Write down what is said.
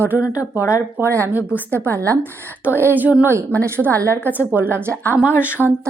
ঘটনাটা পড়ার পরে আমি বুঝতে পারলাম। তো এই জন্যই মানে শুধু আল্লাহর কাছে বললাম যে আমার সন্তান।